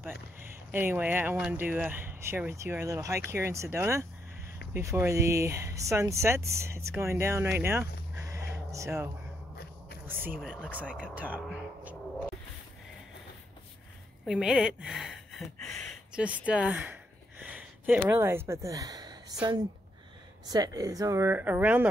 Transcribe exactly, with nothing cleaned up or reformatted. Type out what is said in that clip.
But anyway, I wanted to uh, share with you our little hike here in Sedona before the sun sets. It's going down right now, so we'll see what it looks like up top. We made it. Just uh, didn't realize, but the sunset is over around the